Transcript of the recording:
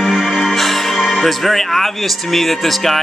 It was very obvious to me that this guy